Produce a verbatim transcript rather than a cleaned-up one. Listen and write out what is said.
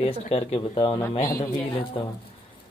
Test करके बताओ ना, मैं तो पी लेता हूँ।